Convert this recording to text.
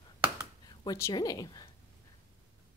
What's your name?